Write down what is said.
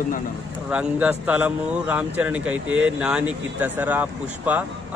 రంగస్థలము రామ్ చరణ్కి అయితే నానికి దసరా, పుష్ప.